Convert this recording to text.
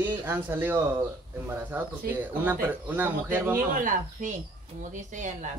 Han salido embarazadas porque Sí, una mujer te digo, la fe, como dice ella, la